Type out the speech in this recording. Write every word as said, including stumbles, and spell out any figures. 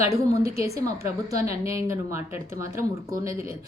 అడుగు ముందుకేసి మా ప్రభుత్వాన్ని అన్యాయంగా నువ్వు మాట్లాడితే మాత్రం ఊరుకునేది లేదు.